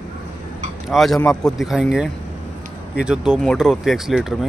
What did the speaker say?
आज हम आपको दिखाएंगे ये जो दो मोटर होती है एक्सीलेटर में।